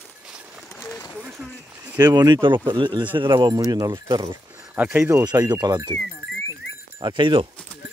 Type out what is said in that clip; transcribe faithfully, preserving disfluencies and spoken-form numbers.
Qué bonito, los, les he grabado muy bien a los perros. ¿Ha caído o se ha ido para adelante? ¿Ha caído?